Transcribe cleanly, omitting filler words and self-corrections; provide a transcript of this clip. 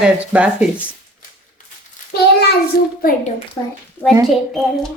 જ બાફીશ. પેલા super duper, પછી પેલા.